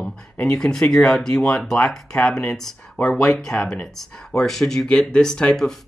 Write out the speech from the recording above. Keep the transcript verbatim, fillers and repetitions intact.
And you can figure out, do you want black cabinets or white cabinets? Or should you get this type of